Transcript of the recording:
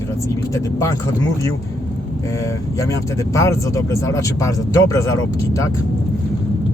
I mi wtedy bank odmówił. Ja miałem wtedy bardzo dobre, znaczy bardzo dobre zarobki, tak?